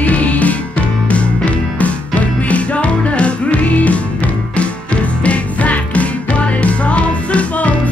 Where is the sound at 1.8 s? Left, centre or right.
Left.